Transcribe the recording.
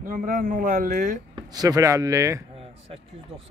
Nömrə 050 050 890.